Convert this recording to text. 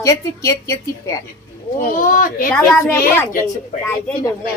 77 78 โอ้ แต่ว่าแม่พ่อตายได้หนึ่งแล้ว